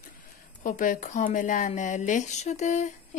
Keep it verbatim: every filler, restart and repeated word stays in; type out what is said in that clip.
خب کاملا له شده.